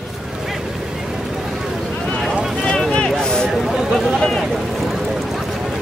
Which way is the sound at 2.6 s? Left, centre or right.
Centre.